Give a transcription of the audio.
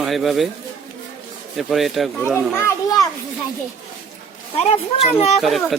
হয় এভাবে, এরপরে এটা ঘোরানো হয়। চমৎকার একটা।